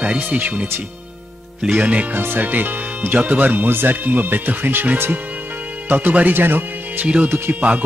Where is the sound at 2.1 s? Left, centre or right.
Right.